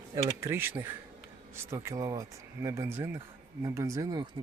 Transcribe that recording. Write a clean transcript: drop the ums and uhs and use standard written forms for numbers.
Електричних 100 кВт, не бензинових, не.